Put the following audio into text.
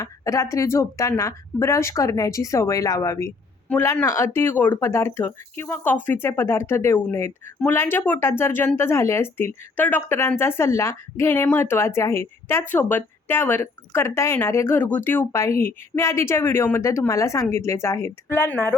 रात्री झोपताना ब्रश करण्याची सवय लावावी. मुलांना अति गोड पदार्थ किंवा कॉफीचे पदार्थ देऊ नयेत. मुलांच्या पोटात जर जंत झाले असतील तर डॉक्टरांचा सल्ला घेणे महत्त्वाचे आहे. त्याचसोबत त्यावर करता येणारे घरगुती उपायही मी आधीच्या व्हिडिओमध्ये तुम्हाला सांगितलेच आहेत. मुलांना.